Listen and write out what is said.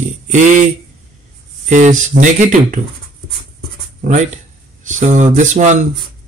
A is negative 2, right? So this one